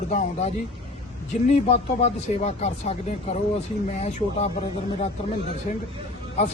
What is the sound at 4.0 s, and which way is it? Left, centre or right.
Speech, left.